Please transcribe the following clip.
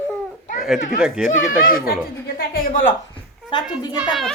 এদিকে তাকিয়ে, এদিকে তাকিয়ে বলো। চাচুর দিকে তাকিয়ে বলো, চাচুর দিকে তাকাও।